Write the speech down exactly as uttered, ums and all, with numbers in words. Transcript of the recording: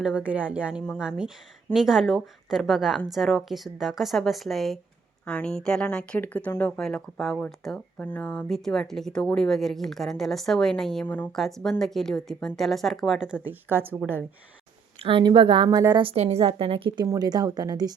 वगैरे आली आणि मग आम्ही निघालो. तर बघा, आमचा रॉकीसुद्धा कसा बसला आहे आणि त्याला ना खिडकीतून डोकायला खूप आवडतं, पण भीती वाटली की तो उडी वगैरे घेईल, कारण त्याला सवय नाही आहे म्हणून काच बंद केली होती. पण त्याला सारखं वाटत होते की काच उघडावी. आणि बघा, आम्हाला रस्त्याने जाताना किती मुले धावताना दिसली.